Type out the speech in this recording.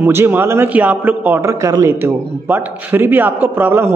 मुझे मालूम है कि आप लोग ऑर्डर कर लेते हो, बट फिर भी आपको प्रॉब्लम।